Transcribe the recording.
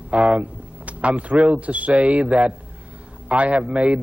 I'm thrilled to say that I have made